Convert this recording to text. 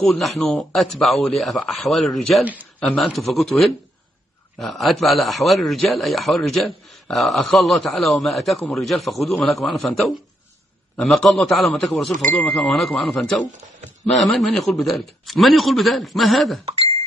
نحن أتبع لأحوال الرجال، أما أنتم فقلتوا هل أتبع لأحوال الرجال، أي أحوال الرجال؟ أقال الله تعالى وما أتاكم الرجال فخذوه وما نهاكم عنه فانتهوا. أما قال الله تعالى وما أتاكم الرسول فخذوه وما نهاكم عنه فانتهوا. من يقول بذلك؟ من يقول بذلك؟ ما هذا؟